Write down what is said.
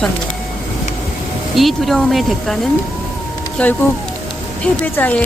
이 두려움의 대가는 결국 패배자의